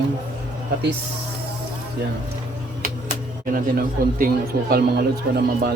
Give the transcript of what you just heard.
Patis. Yan. Lagyan natin ng konting asukal, mga lods, para mabalance.